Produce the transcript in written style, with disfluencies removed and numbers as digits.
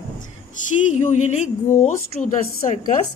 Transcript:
She usually goes to the circus.